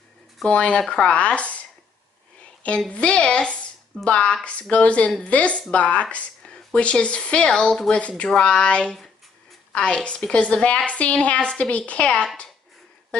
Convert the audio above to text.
going across. And this box goes in this box, which is filled with dry ice because the vaccine has to be kept.